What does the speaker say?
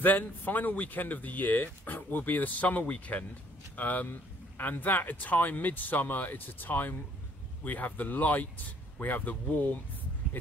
Then, final weekend of the year will be the summer weekend. And that a time, midsummer, it's a time we have the light, we have the warmth.